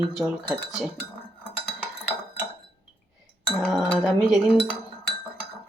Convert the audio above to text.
জল খাচ্ছে। আর আমি যেদিন